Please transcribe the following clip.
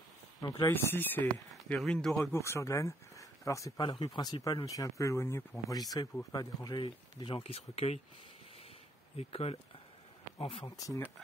Donc là ici c'est les ruines d'Oradour-sur-Glane. Alors c'est pas la rue principale, je me suis un peu éloigné pour enregistrer, pour pas déranger les gens qui se recueillent. École enfantine.